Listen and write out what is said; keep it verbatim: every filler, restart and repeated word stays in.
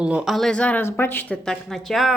Але зараз, бачите, так натяг.